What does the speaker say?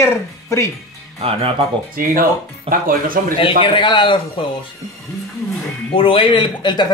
Free. Ah, no era Paco. Sí, no. Paco, los hombres. El que regala los juegos. Uruguay, el tercer.